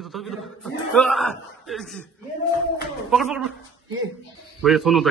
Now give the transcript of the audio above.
पकड़ पकड़ पकड़। भैया सुनो।